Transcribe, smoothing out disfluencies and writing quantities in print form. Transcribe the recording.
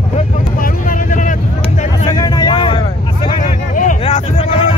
बाळू नारायण. असं काय नाही. असं काय नाही. हे असू दे.